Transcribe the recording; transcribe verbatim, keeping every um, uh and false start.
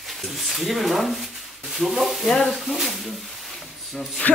Zwiebeln, Mann? Knoblauch? Ja, das Knoblauch.